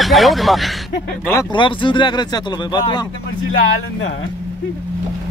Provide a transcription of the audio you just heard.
وَلہٕ رۄب سٕنٛز اگر ژےٚ تُلہٕ بہٕ تُلہٕ۔ تِمن چھِ لالن نا۔